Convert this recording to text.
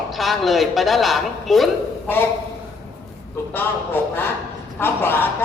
ข้างเลยไปด้านหลัง หมุน6ถูกต้อง6นะเท้าขวา